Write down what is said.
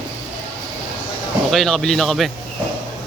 Okay, nakabili na kami.